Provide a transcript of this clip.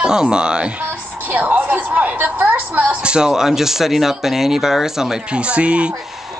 Oh my. Most kills. Oh, that's right. The first most. So I'm just setting up an antivirus on my PC.